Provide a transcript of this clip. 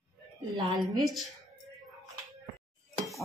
लाल मिर्च।